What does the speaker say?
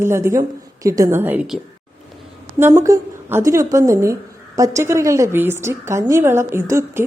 അതിലധികം കിട്ടുന്നതായിരിക്കും. നമുക്ക് അതിനൊപ്പം തന്നെ പച്ചക്കറികളുടെ വേസ്റ്റ്, കഞ്ഞിവെള്ളം ഇതൊക്കെ.